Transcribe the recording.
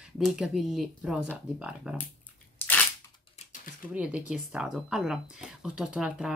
Dei capelli rosa di Barbara. E scoprirete chi è stato. Allora, ho tolto l'altra.